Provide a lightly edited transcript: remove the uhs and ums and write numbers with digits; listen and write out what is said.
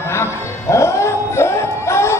โอ้โอ้โอ้